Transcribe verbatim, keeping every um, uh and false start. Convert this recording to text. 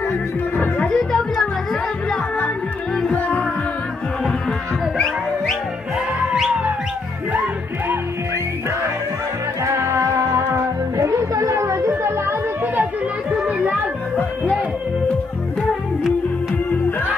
Ngaju tabla, ngaju tabla. Ngaju tala, ngaju tala, anu sudah sudah sudah.